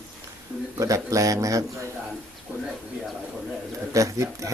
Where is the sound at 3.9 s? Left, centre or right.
Right.